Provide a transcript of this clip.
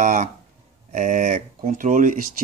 controle.